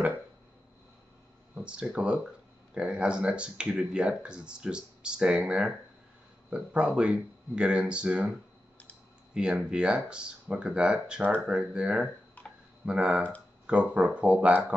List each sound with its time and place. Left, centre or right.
1.5 s speech: centre
12.4 s tick-tock: centre
12.8 s speech: centre